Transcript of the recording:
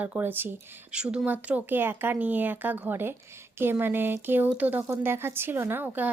করেছি, শুধুমাত্র ওকে একা নিয়ে একা ঘরে, কে মানে কেউ তো তখন দেখাচ্ছিল না ওকে।